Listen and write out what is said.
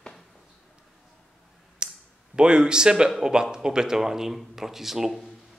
Bojuj sebe obetovaním proti zlu.